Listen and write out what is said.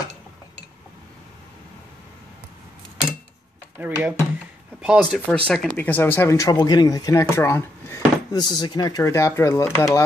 There we go. I paused it for a second because I was having trouble getting the connector on. This is a connector adapter that allows